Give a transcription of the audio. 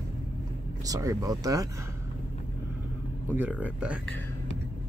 Sorry about that. We'll get it right back.